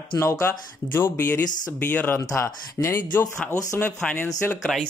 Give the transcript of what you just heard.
8-9 का जो bearish bear run था, यानी जो उस समय फाइनेंशियल क्राइसिस।